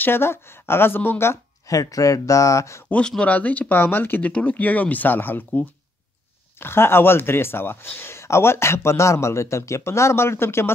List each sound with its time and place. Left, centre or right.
0.0 s speech: left
1.7 s speech: left
2.9 s speech: centre; by 10.7 s left